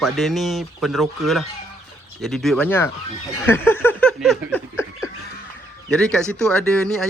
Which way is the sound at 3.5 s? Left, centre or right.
Centre.